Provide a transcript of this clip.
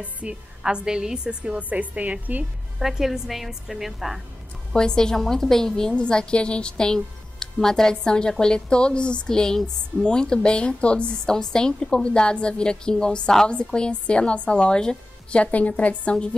As delícias que vocês têm aqui, para que eles venham experimentar. Pois sejam muito bem-vindos. Aqui a gente tem uma tradição de acolher todos os clientes muito bem. Todos estão sempre convidados a vir aqui em Gonçalves e conhecer a nossa loja, que já tem a tradição de